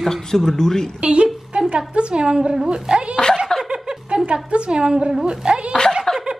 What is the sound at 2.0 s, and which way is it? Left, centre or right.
A woman's voice, right.